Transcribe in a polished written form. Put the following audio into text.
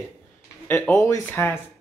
It always has